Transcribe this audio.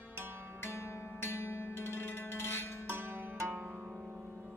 (no speech)